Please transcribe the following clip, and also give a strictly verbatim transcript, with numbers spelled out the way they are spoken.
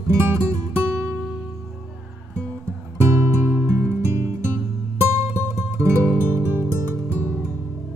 (no speech)